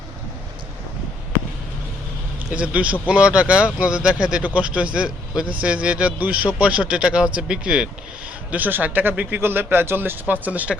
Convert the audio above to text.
এই যে 215 টাকা, আপনাদের দেখাইতে একটু কষ্ট হয়েছে, হইতেছে যে এটা 265 টাকা হচ্ছে বিক্রি রেট। 260 টাকা বিক্রি করলে প্রায় 40-45 টাকা।